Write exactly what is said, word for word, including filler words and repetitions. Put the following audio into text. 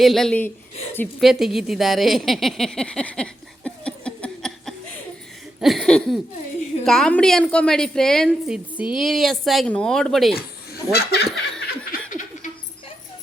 ಕೈಲಲ್ಲಿ ಚಿಪ್ಪೆ ತೆಗೀತಿದ್ದಾರೆ. Comedy ಅನ್ಕೊಂಬೇಡಿ friends, ಇದು serious ಆಗಿ ನೋಡ್ಬೇಡಿ. ಒಟ್ಟು.